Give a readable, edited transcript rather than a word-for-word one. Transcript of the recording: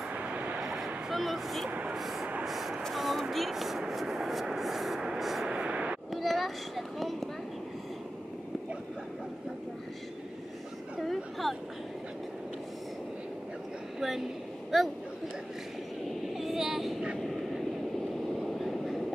Pas non plus. On dit. La marche, la grande marche. La marche. T'as vu? One. Oh.